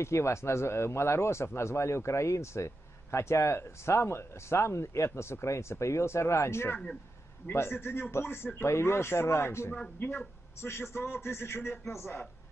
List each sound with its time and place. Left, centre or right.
0.0 s speech: left
9.9 s speech: left